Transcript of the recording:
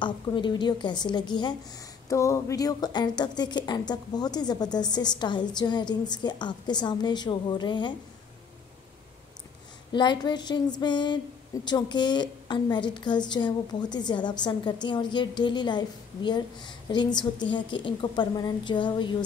आपको मेरी वीडियो कैसी लगी है। तो वीडियो को एंड तक देखें, एंड तक बहुत ही ज़बरदस्त से स्टाइल जो है रिंग्स के आपके सामने शो हो रहे हैं। Light weight rings में चूँकि अनमेरिड गर्ल्स जो हैं वो बहुत ही ज़्यादा पसंद करती हैं और ये daily life wear rings होती हैं कि इनको परमानेंट जो है वो यूज़।